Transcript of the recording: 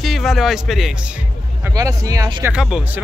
Que valeu a experiência. Agora sim, acho que acabou. Se